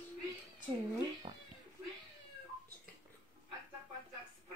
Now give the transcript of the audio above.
질문.